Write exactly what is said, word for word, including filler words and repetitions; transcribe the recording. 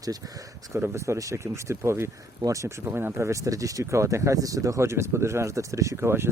Skoro wysłaliście jakiemuś typowi łącznie, przypominam, prawie czterdzieści koła. Ten hajs jeszcze dochodzi, więc podejrzewam, że te czterdzieści koła się